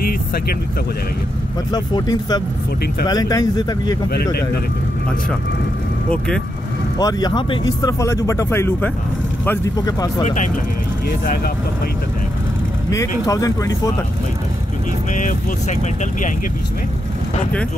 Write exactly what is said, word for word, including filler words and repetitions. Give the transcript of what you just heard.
Second week तक हो जाएगा ये, मतलब fourteen Feb fourteen Valentine's day तक ये कंप्लीट हो जाएगा। अच्छा ओके। और यहाँ पे इस तरफ वाला जो बटरफ्लाई लूप है बस डिपो के पास वाला, टाइम लगेगा, ये जाएगा आपका मई तक जाएगा, मई दो हज़ार चौबीस तक, मई तक, क्योंकि इसमें वो सेगमेंटल भी आएंगे बीच में। ओके।